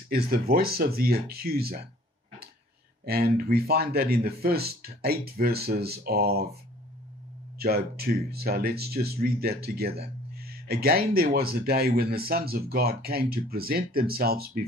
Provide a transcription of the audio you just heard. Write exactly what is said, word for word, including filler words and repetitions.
Is the voice of the accuser. And we find that in the first eight verses of Job two. So let's just read that together. Again, there was a day when the sons of God came to present themselves before